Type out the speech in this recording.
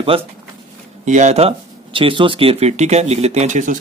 पास ये आया था 600 स्क्वायर फीट, ठीक है, लिख लेते हैं 600।